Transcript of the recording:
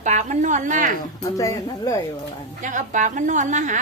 ปากมันนอนมา เอาใส่อันนั้นเลยว่า จังเอาปากมันนอนมาหา